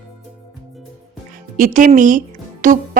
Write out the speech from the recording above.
इथे मी तूप.